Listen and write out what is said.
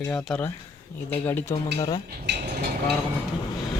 ಆತಾರ. ಇದ ಗಾಡಿ ತೊಗೊಂಬಂದಾರ, ಕಾರ್ ಬಂದೈತಿ.